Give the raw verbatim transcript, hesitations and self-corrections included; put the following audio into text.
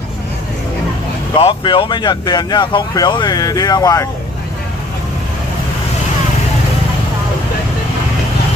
Có phiếu mới nhận tiền nhá, không phiếu thì đi ra ngoài.